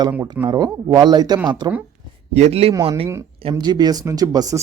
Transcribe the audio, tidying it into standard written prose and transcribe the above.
అనుకుంటున్నారో వాళ్ళైతే మాత్రం early morning MGBS నుంచి బస్సెస్.